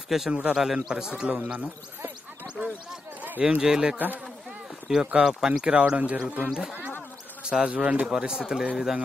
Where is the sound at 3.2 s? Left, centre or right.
Right.